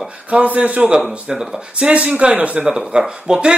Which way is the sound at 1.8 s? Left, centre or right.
Right.